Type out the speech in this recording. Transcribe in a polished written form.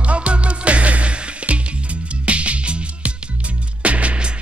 I when me say.